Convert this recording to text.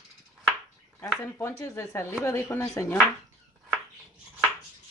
Hacen ponches de saliva, dijo una señora.